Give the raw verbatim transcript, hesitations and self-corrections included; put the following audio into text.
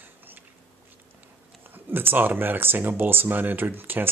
It's automatic, say no bolus amount entered, cancel.